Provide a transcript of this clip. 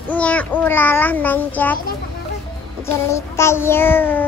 Nya ulalah manjat jelita yo.